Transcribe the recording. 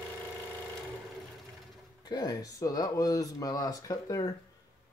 Okay, so that was my last cut there.